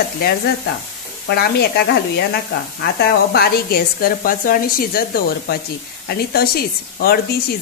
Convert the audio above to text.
घातल्यार जाता, पण आमी हेका घालुया नाका. आतां हो बारीक गॅस करपाचो आनी शिजत दवरपाची आनी तशीच अर्दी.